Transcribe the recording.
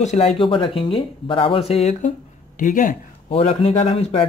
तो सिलाई के ऊपर रखेंगे बराबर से एक, ठीक है। और रखने के बाद हम इस पैटर्न।